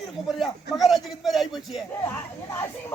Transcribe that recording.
கூப்பிடுறியா? மகாராஜுக்கு இந்த மாதிரி ஆகி போச்சு. என்ன அசிங்கமா.